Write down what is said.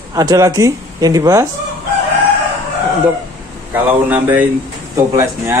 Ada lagi yang dibahas? Untuk kalau nambahin toplesnya.